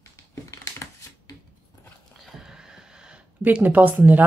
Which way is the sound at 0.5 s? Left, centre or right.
Left.